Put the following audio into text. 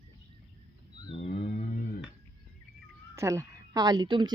चला, आली तुमची.